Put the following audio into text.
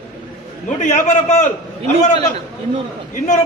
150 రూపాయలు, 60 రూపాయలు, 200.